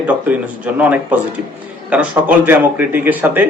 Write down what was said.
Doctor ইউনূসের জন্য অনেক positive, কারণ সকল ডেমোক্রেটিকের সাথে।